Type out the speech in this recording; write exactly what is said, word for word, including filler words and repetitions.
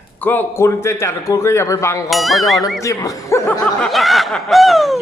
ก็คุณจะจัดคุณก็อย่าไปบังเขาเขาจะเอาน้ำจิ้ม